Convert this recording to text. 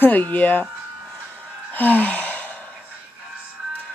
Yeah.